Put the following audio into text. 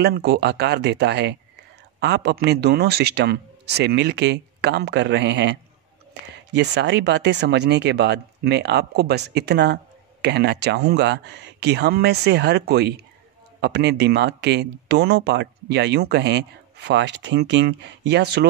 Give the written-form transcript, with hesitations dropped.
को आकार देता है। आप अपने दोनों सिस्टम से मिलके काम कर रहे हैं। ये सारी बातें समझने के बाद मैं आपको बस इतना कहना चाहूँगा कि हम में से हर कोई अपने दिमाग के दोनों पार्ट, या यूँ कहें फास्ट थिंकिंग या स्लो।